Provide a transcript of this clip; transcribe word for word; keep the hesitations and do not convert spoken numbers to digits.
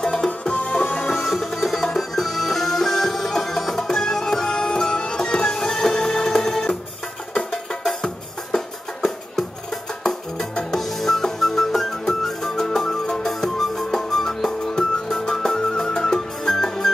(no speech)